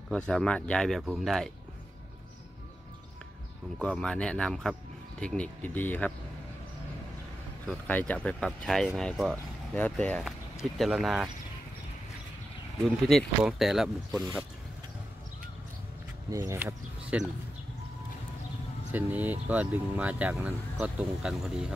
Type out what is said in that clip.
ก็สามารถย้ายแบบผมได้ ผมก็มาแนะนำครับ เทคนิคดีๆครับ ส่วนใครจะไปปรับใช้ยังไงก็แล้วแต่พิจารณา ดุลพินิจของแต่ละบุคคลครับ นี่ไงครับเส้นนี้ก็ดึงมาจากนั้นก็ตรงกันพอดีครับ